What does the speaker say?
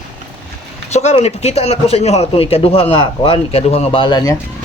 So karon ipakita na ko sa inyo ang atong ikaduha nga kuan, ikaduha nga bala niya.